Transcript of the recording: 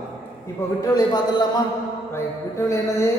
இப்போ விற்ற விலையை பார்த்துடலாமா? ரைட். விற்ற விலை என்னது?